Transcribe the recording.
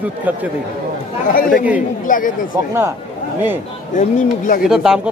দুধ খাচ্ছে দেখি। এটা কি বকনা মেয়ে? এমনি মুখ লাগে। এটার দাম কত?